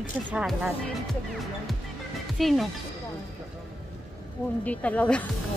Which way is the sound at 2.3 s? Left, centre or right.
Centre.